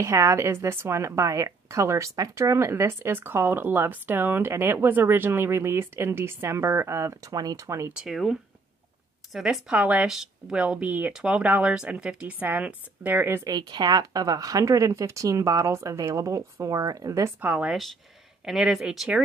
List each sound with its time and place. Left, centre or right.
0.0 s a woman's voice: right
7.9 s speech: centre
10.0 s speech: centre
10.6 s speech: centre
13.4 s speech: right
17.4 s speech: centre